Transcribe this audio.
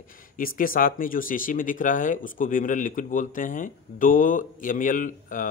इसके साथ में जो शीशी में दिख रहा है उसको विमरल लिक्विड बोलते हैं। 2 ml।